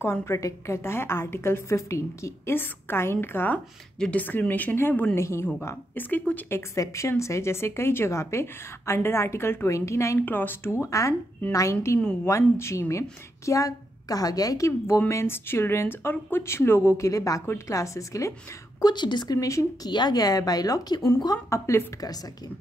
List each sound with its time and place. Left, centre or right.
0.0 s speech: left
5.2 s speech: left
6.5 s speech: left
10.2 s a woman's voice: left
15.0 s speech: left
18.8 s a woman's voice: left
19.3 s speech: left
19.9 s speech: left
21.5 s speech: left